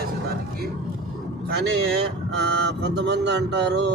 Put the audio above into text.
దానికి. కానీ కొంతమంది అంటారు.